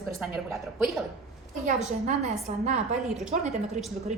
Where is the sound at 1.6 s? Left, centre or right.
Right.